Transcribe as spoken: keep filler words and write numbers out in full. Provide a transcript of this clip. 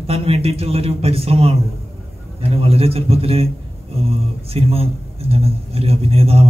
എത്താൻ വേണ്ടിയിട്ടുള്ളൊരു പരിശ്രമമാണല്ലോ. ഞാൻ വളരെ ചെറുപ്പത്തിലെ സിനിമ എന്താണ് ഒരു അഭിനേതാവ്.